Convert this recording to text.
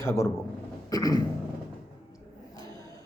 করব।